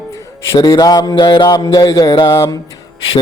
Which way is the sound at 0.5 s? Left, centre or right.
Left.